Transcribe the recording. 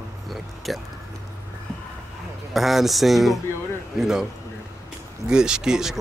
Behind the scene, you know, good skits.